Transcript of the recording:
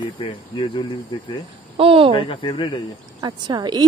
ये पेड़, ये जो लीव्स देख रहे हैं, गाय का फेवरेट है ये। अच्छा।